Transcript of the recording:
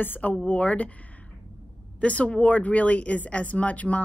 This award really is as much